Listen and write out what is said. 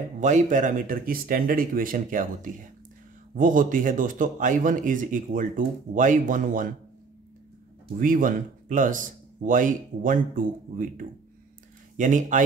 Y parameter की standard equation क्या होती है? वो होती है दोस्तों I1 is equal to Y11 V1 plus Y12 V2, यानी।